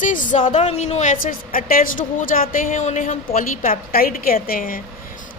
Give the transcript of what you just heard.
से ज़्यादा amino acids attached हो जाते हैं उन्हें हम पॉलीपेप्टाइड कहते हैं।